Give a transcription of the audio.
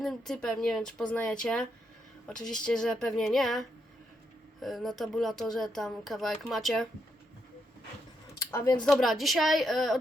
Typem, nie wiem, czy poznajecie. Oczywiście, że pewnie nie. Na tabulatorze tam kawałek macie. A więc dobra, dzisiaj.